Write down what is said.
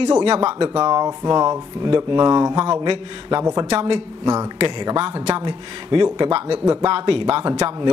Ví dụ như bạn được hoa hồng đi là 1% đi, kể cả 3% đi. Ví dụ cái bạn được 3 tỷ 3%, nếu.